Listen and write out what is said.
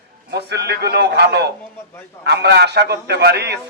মুসল্লিগুলো ভালো। আমরা আশা করতে পারি।